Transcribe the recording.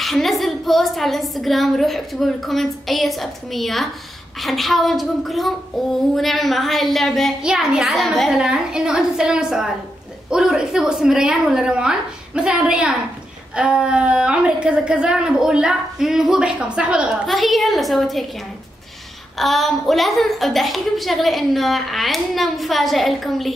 حنزل post على الانستغرام، روحوا اكتبوا بال comment اي سؤال بدكم اياه، حنحاول نجيبهم كلهم ونعمل مع هاي اللعبة. يعني على مثلا انه أنتم تسالونا سؤال، قولوا اكتبوا اسم ريان ولا روان. مثلا ريان عمرك كذا كذا، أنا بقول لا، هو بيحكم صح ولا غلط؟ هي هلا سوت هيك يعني. ولازم بدي احكي لكم شغله، انه عندنا مفاجأة لكم اللي.